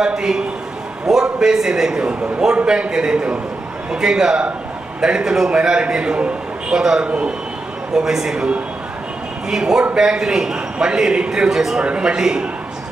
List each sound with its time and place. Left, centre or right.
0.0 s a man's voice: centre
9.5 s a man's voice: centre
11.8 s a man's voice: right